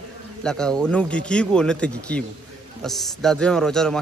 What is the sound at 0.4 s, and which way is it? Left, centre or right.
Speech, centre.